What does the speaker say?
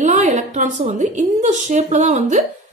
எல்லா எலக்ட்ரான்ஸும் வந்து இந்த ஷேப்ல தான் வந்து.